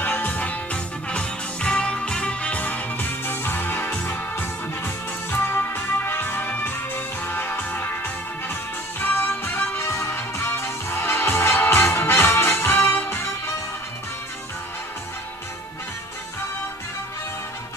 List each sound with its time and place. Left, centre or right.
0.0 s music: left
9.8 s music: left